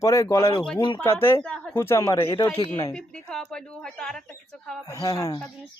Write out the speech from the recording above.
পরে গলার হুলকাতে খুচা মারে, এটাও ঠিক নাই। পিঁপড়ি খাওয়া পাইলু, হয়তো আর একটা কিছু খাওয়া পাইলু, হ্যাঁ। সাতটা জিনিস।